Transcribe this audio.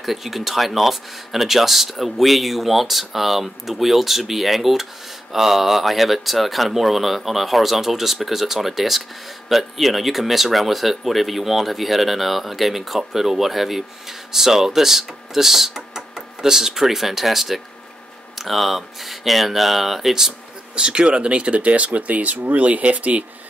That you can tighten off and adjust where you want the wheel to be angled. I have it kind of more on a horizontal just because it's on a desk, but you know, you can mess around with it whatever you want if you had it in a gaming cockpit or what have you. So this is pretty fantastic, and it's secured underneath to the desk with these really hefty